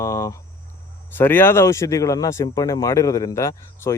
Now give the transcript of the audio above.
ಸರಿಯಾದ ಔಷಧಿಗಳನ್ನು ಸಿಂಪಡಣೆ ಮಾಡಿರೋದ್ರಿಂದ. ಸೊ.